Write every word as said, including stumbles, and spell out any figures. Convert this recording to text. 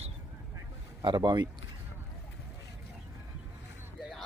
Arabhavi.